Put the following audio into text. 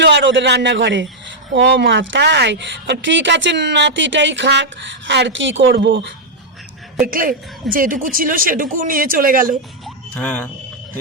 আর ওদের রান্নাঘরে। ও মা তাই, ঠিক আছে নাতিটাই খাক, আর কি করব। দেখলে যেটুকু ছিল সেটুকু নিয়ে চলে গেল। হ্যাঁ।